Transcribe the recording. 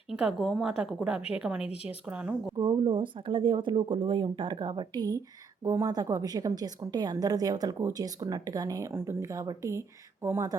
ఇంకా గోమాతకు కూడా అభిషేకం అనేది చేసుకున్నాను. గోవులో సకల దేవతలు కొలువై ఉంటారు కాబట్టి గోమాతకు అభిషేకం చేసుకుంటే అందరు దేవతలకు చేసుకున్నట్టుగానే ఉంటుంది కాబట్టి గోమాత.